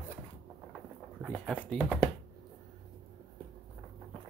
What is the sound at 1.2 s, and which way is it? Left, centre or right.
Speech, centre.